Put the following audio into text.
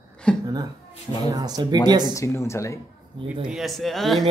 होइन। मलाई चाहिँ चिन्नुहुन्छ होला है। BTS।